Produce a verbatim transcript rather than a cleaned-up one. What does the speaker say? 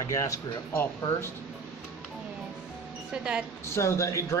Gas grill off first. Yes. So that So that it